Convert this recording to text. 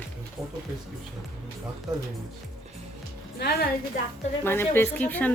কত prescription, doctor হয়ে গেছে। না না, এই যে ডাক্তারের মানে প্রেসক্রিপশন।